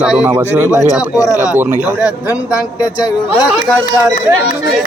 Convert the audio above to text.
जाधव नावाचं लाईव्ह ॲपवरनं घ्या. एवढ्या धनदांडक्याच्या विरोधात खासदार.